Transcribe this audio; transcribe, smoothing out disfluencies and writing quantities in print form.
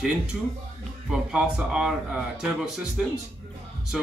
Gen 2 from Pulsar Turbosystems. So